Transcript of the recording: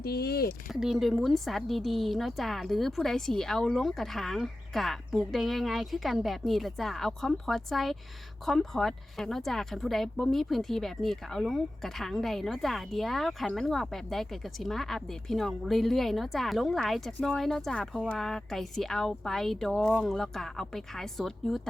ดีดินโดยมูลสัตว์ดีๆเนาะจ้าหรือผู้ใดสิเอาลงกระถางกะปลูกได้ง่ายๆ คือกันแบบนี้ละจ้าเอาคอมพอสใส่คอมพอสเนาะจ้าคันผู้ใดบ่มีพื้นที่แบบนี้ก็เอาลงกระถางได้เนาะจ้าเดี๋ยวคันมันงอกแบบใดไก่ก็สิมาอัปเดตพี่น้องเรื่อยๆเนาะจ้าลงหลายจักหน้อยเนาะจ้าเพราะว่าไก่สิเอาไปดองแล้วก็เอาไปขายสดอยู่